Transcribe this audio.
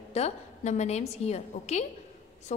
The number names here. Okay. So